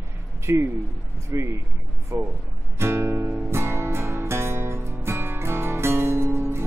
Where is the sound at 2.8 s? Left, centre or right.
Right.